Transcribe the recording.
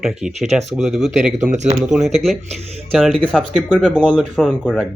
কি সেটা আজকে বলে দেবো। তো এর আগে তোমরা চ্যানেল নতুন হয়ে থাকলে চ্যানেলটিকে সাবস্ক্রাইব করবে এবং all notification on করে রাখবে।